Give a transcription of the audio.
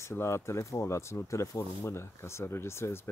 La telefon, la ținut telefonul în mână ca să înregistrez.